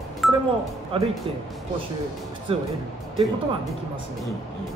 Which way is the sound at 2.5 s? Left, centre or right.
Centre.